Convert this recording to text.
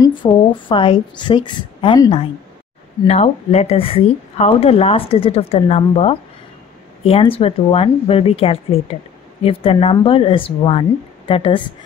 4, 5, 6 and 9. Now let us see how the last digit of the number ends with 1 will be calculated. If the number is 1, that is